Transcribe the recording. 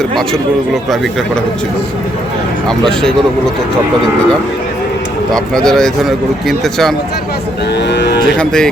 বাছুর গরুগুলো প্রায় বিক্রয় করা হচ্ছিল। আমরা সেই গরুগুলো তথ্য আপনাদের দিলাম। তো আপনারা যারা এই ধরনের গরু কিনতে চান, যেখান থেকে।